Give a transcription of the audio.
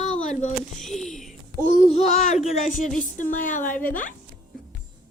Var bu arada. Oha arkadaşlar, üstüm bayağı var ve ben.